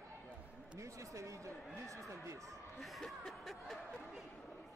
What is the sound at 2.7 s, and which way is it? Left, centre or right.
Speech, centre.